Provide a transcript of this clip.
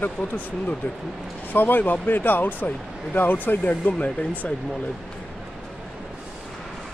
এটা কত সুন্দর দেখুন। সবাই ভাববে এটা আউটসাইড, এটা আউটসাইড একদম না, এটা ইনসাইড মলের।